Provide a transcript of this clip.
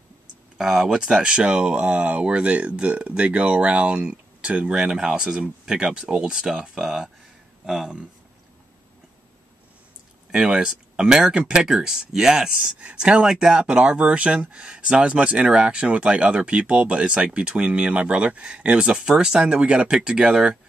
What's that show where they go around to random houses and pick up old stuff? Anyways, American Pickers. Yes. It's kind of like that, but our version. It's not as much interaction with like other people, but it's like between me and my brother. And it was the first time that we got to pick together.